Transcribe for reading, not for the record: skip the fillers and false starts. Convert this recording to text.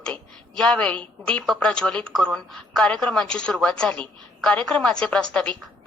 यावेळी दीप प्रज्वलित करून कार्यक्रमाची सुरुवात झाली. कार्यक्रमाचे प्रास्ताविक.